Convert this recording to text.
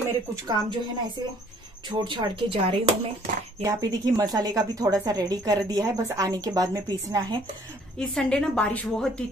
मेरे कुछ काम जो है ना ऐसे छोड़ छाड़ के जा रही हूँ मैं। यहाँ पे देखिए मसाले का भी थोड़ा सा रेडी कर दिया है, बस आने के बाद में पीसना है। इस संडे ना बारिश बहुत थी।